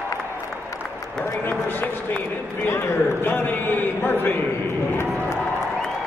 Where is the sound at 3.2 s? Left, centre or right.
Left.